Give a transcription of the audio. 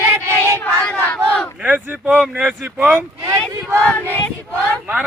நேசிப்போம், நேசிப்போம். நேசிப்போம், நேசிப்போம்.